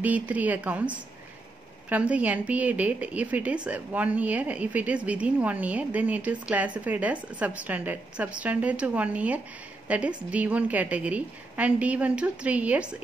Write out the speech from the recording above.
D3 accounts. From the NPA date, if it is 1 year, if it is within 1 year, then it is classified as substandard. Substandard to 1 year, that is D1 category, and D1 to 3 years,